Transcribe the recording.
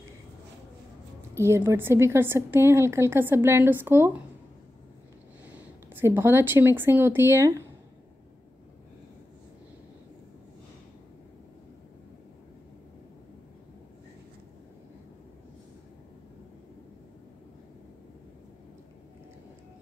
Earbud से भी कर सकते हैं हल्का हल्का सा ब्लेंड उसको, इससे बहुत अच्छी मिक्सिंग होती है।